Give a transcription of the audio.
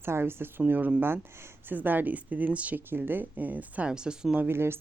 Servise sunuyorum ben. Sizler de istediğiniz şekilde servise sunabilirsiniz.